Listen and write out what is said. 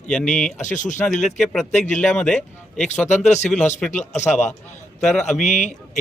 यांनी अशी सूचना दिली की प्रत्येक जिल्ह्यामध्ये एक स्वतंत्र सिव्हिल हॉस्पिटल असावा. तर आम्ही.